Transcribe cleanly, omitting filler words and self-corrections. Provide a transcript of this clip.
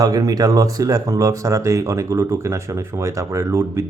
আগের metre lock ছিল, এখন লক ছাড়াতেই অনেকগুলো টোকেন আসে অনেক সময়। তারপরে লোড বৃদ্ধি।